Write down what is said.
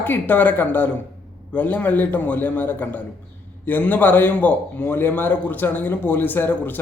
ഇട്ടവരെ കണ്ടാലും വെള്ളം വെള്ളിയിട്ട മൂല്യന്മാരെ കണ്ടാലും എന്ന് പറയുമ്പോൾ മൂല്യന്മാരെ കുറിച്ചാണെങ്കിലും പോലീസുകാരെ കുറിച്ചാണെങ്കിലും.